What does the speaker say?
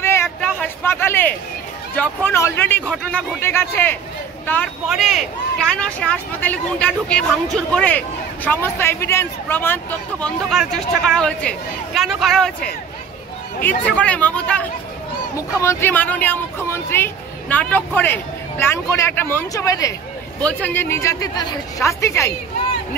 একটা হাসপাতালে যখন অলরেডি ঘটনা ঘটে গেছে, তারপরে কেন সে হাসপাতালে গুন্ডা ঢুকে ভাঙচুর করে সমস্ত এভিডেন্স, প্রমাণ, তথ্য বন্ধ করার চেষ্টা করা হয়েছে? কেন করা হয়েছে? ইচ্ছে করে মমতা মুখ্যমন্ত্রী, মাননীয় মুখ্যমন্ত্রী নাটক করে, প্ল্যান করে একটা মঞ্চ বেঁধে বলছেন যে নির্যাতিত শাস্তি চাই।